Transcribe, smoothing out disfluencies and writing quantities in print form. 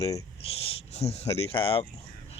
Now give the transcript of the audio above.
เลย สวัสดีครับ